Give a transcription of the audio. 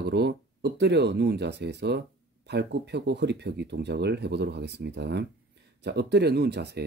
엎드려 누운 자세에서 팔굽 펴고 허리 펴기 동작을 해보도록 하겠습니다. 자, 엎드려 누운 자세.